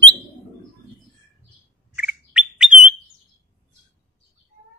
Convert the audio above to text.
(no speech)